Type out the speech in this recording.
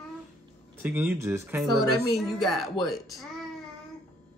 Tegan, you just can't. So that means you got what?